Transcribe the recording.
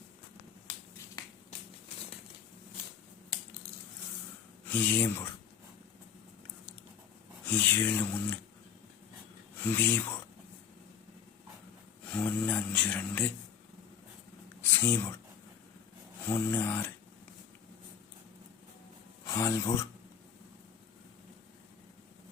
A board 7 1, B board 1 5 2, C board 1 6, all board.